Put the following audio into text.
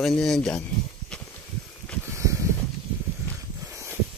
Hindi na dyan.